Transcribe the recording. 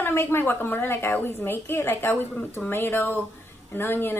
I'm gonna make my guacamole like I always make it. Like I always put tomato and onion.